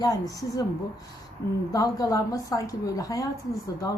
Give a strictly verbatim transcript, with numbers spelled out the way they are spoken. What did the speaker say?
Yani sizin bu dalgalanma sanki böyle hayatınızda dalgalanma.